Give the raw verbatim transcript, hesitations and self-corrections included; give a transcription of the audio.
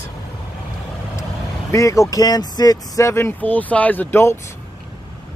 Vehicle can sit seven full-size adults.